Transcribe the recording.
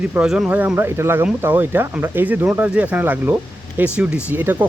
প্রয়োজন হয় আমরা এটা লাগাবো, তাও এটা আমরা এই যে দোনোটা যে এখানে লাগলো AC DC, এটা।